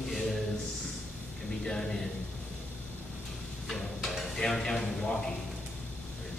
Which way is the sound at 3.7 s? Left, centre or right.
Centre.